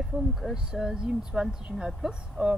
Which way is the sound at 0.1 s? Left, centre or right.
Centre.